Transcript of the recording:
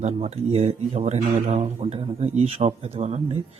అనమాట. ఎవరైనా వెళ్ళాలనుకుంటే కనుక ఈ షాప్ అయితే వెళ్ళండి.